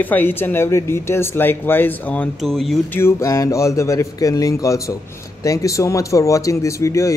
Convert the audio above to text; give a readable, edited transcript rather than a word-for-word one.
Verify each and every details likewise onto YouTube and all the verification link also. Thank you so much for watching this video.